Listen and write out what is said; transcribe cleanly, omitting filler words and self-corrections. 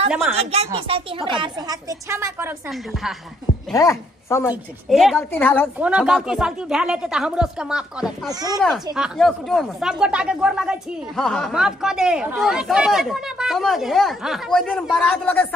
Le Mans. गलती सलती हमरा are से हैत ते क्षमा करब समधी। हे समझ जे गलती भेल हो कोनो गलती सलती भेल हेतै तऽ हमरो सबके माफ कऽ देबै। आ सुनू ना यौ कुटुम, सब गोटा के गोर लगै छी, माफ कऽ दे। कुटुम समझ समझ हे ओहि दिन बारात लगे।